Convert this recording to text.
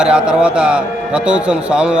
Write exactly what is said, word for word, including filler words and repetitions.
మరి ఆ తర్వాత రథోత్సవం స్వామి.